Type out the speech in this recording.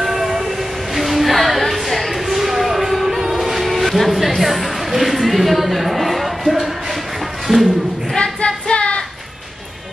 라차차.